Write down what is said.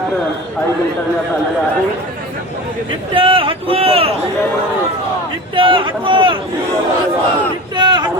आयोजन करण्यात आलेलं आहे. बिबट्या हटवा, बिबट्या हटवा, बिबट्या हटवा.